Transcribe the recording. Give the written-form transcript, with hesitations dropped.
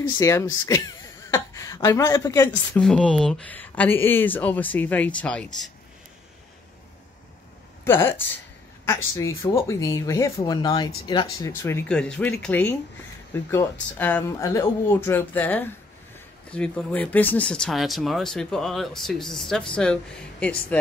You can see I'm right up against the wall, and it is obviously very tight. But actually, for what we need, we're here for one night. It actually looks really good. It's really clean. We've got a little wardrobe there because we've got to wear business attire tomorrow, so we've got our little suits and stuff, so it's there.